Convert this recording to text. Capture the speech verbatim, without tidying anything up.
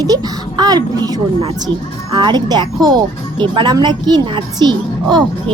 আর ভীষণ নাচি। আর দেখো এবার আমরা কি নাচি, ও।